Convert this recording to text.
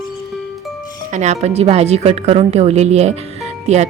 आणि आपण जी भाजी कट करून ठेवलेली आहे ती.